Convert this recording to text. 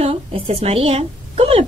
Esta es María. ¿Cómo le